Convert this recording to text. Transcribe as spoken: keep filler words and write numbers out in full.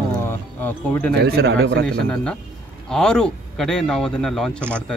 Covid nineteen vaccination ಅನ್ನ ಆರು ಕಡೆ ನಾವು ಅದನ್ನು ಲಾಂಚ್ ಮಾಡ್ತಾ.